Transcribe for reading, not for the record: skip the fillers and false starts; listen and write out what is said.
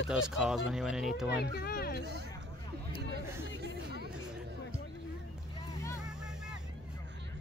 Those calls when you're winning 8-1.